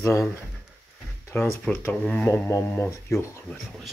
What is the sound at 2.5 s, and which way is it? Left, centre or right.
Speech, left.